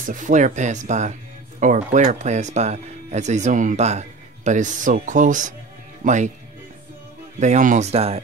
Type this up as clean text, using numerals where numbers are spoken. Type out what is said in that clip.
A flare pass by, or a glare pass by as they zoom by, but it's so close, like they almost died.